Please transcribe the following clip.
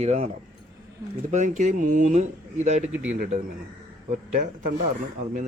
നടാം. ഇതിപ്പോൾ എനിക്ക് 3 ഇതായിട്ട് കിട്ടിയിട്ടുണ്ട് കേട്ടോ. അതിന്മേന്ന് ഒറ്റ തണ്ടായിരുന്നു, അതുമേ.